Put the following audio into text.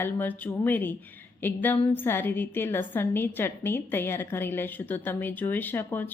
મરચું ઉમેરી એકદમ સારી રીતે લસણની ચટણી તૈયાર કરી લેશું. તો તમે જોઈ શકો.